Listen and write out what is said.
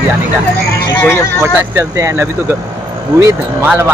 जाने का। कोई फटाक चलते हैं। अभी तो पूरी धमाल।